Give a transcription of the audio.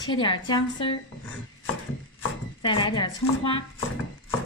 切点姜丝儿，再来点葱花。